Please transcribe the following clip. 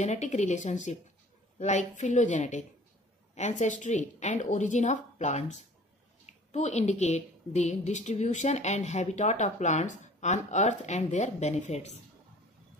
Genetic relationship like phylogenetic, ancestry and origin of plants, to indicate the distribution and habitat of plants on earth and their benefits.